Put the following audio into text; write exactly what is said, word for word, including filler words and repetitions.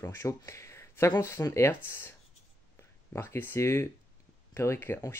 Planchot. cinquante soixante hertz, marqué C E, fabriqué en